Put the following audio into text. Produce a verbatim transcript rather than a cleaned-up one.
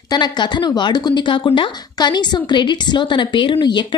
తన కథను వాడుకుంది కాకుండా కనీసం క్రెడిట్స్లో తన పేరును ఎక్కడ